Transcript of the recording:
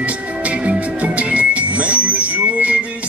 Même le jour du